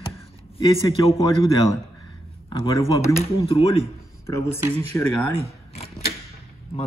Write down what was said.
Esse aqui é o código dela. Agora eu vou abrir um controle para vocês enxergarem.